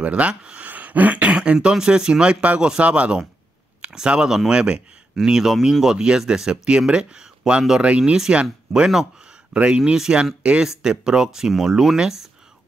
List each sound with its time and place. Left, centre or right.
0.0 s speech: centre
0.7 s speech: right; by 12.3 s centre